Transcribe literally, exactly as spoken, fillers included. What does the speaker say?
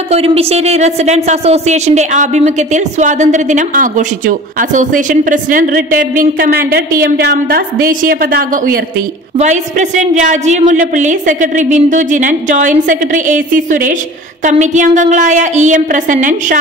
Korumbissery residence അസോസിയേഷന്റെ ആഭിമുഖ്യത്തിൽ സ്വാതന്ത്ര്യദിനം ആഘോഷിച്ചു. Association president retired wing commander T M Ramdas ദേശീയ പതാക ഉയർത്തി. Vice president Rajeev Mullappally, secretary Bindu Jinan, joint secretary A C Suresh, committee അംഗങ്ങളായ ഇ എം പ്രസന്നൻ.